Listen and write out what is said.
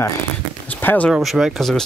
There's piles of rubbish about because I was